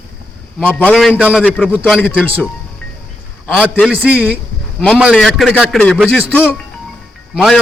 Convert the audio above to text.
మా బలం ఏంటన్నది ప్రభుత్వానికి తెలుసు. ఆ తెలిసి మమ్మల్ని ఎక్కడికక్కడ విభజిస్తూ మా